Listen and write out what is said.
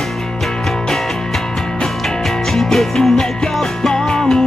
She put some makeup on.